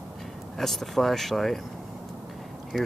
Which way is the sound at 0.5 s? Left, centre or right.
Centre.